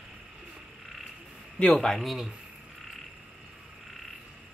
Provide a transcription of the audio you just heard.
600 mini。